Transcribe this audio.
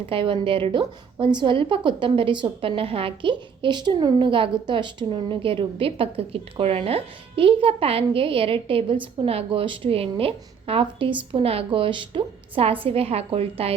ಒಂದೆರಡು, ಒಂದು ಸ್ವಲ್ಪ ಕೊತ್ತಂಬರಿ ಸೊಪ್ಪನ್ನು ಹಾಕಿ ಎಷ್ಟು ನುಣ್ಣಗಾಗುತ್ತೋ ಅಷ್ಟು ನುಣ್ಣಗೆ ರುಬ್ಬಿ ಪಕ್ಕಕ್ಕೆ ಇಟ್ಕೊಳ್ಳೋಣ. ಈಗ ಪ್ಯಾನ್ಗೆ 2 ಟೇಬಲ್ ಸ್ಪೂನ್ ಆಗುವಷ್ಟು ಎಣ್ಣೆ, half tea spoon ಆಗುವಷ್ಟು ಸಾಸಿವೆ ಹಾಕ್ಕೊಳ್ತಾ.